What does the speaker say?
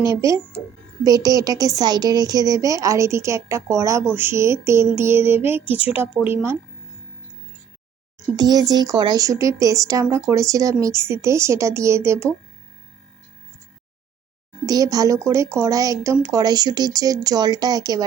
নেবে, বেটে এটাকে সাইডে রেখে দেবে। আর এদিকে একটা কড়া বসিয়ে তেল দিয়ে দেবে কিছুটা পরিমাণ। দিয়ে যেই কড়াইশুঁটির পেস্টটা আমরা করেছিলাম মিক্সিতে সেটা দিয়ে দেব। দিয়ে ভালো করে কড়া একদম কড়াইশুঁটির যে জলটা একেবারে।